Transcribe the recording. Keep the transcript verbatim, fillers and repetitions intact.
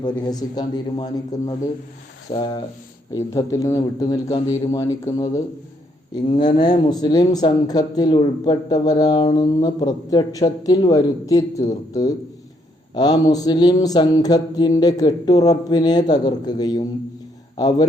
പരിഹസിക്കാൻ തീരുമാനിക്കുന്നത്, യുദ്ധത്തിൽ നിന്ന് വിട്ടുനിൽക്കാൻ തീരുമാനിക്കുന്നത്, ഇങ്ങനെ മുസ്ലിം സംഘത്തിൽ ഉൾപ്പെട്ടവരാണെന്ന് പ്രത്യക്ഷത്തിൽ വരുത്തി തീർത്ത് ആ മുസ്ലിം സംഘത്തിന്റെ കെട്ടുറപ്പിനെ തകർക്കുകയും അവർ.